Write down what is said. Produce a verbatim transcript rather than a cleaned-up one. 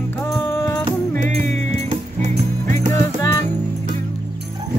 Call on me, because I need you.